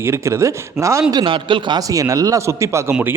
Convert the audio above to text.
இருக்கிறது. 4 நாட்கள் காசியை நல்லா சுற்றி பார்க்க முடியும்.